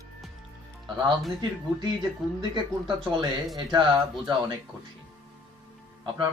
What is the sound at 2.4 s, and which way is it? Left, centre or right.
Speech, centre.